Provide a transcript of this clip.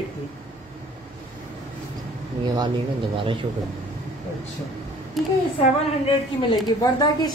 ये वाली ना दोबारा शो कर। अच्छा ठीक है, ये 700 की मिलेगी। वर्दा की।